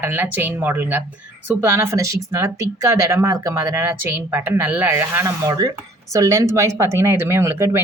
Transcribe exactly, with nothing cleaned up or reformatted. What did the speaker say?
பேட்டர்னில் செயின் மாடலுங்க. சூப்பரான ஃபினிஷிங்ஸ், நல்லா திக்காக திடமாக இருக்க மாதிரியான செயின் பேட்டர்ன், நல்ல அழகான model. So length wise பார்த்தீங்கன்னா இதுவுமே உங்களுக்கு.